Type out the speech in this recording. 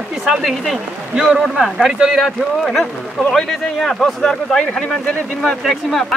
30 सालदेखि चाहिँ यो रोडमा गाडी चलिरहेको थियो होइन। अब अहिले चाहिँ यहाँ 10,000को जागिर खाने मान्छेले दिनमा ट्याक्सीमा।